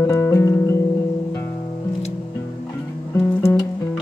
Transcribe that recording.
(no speech)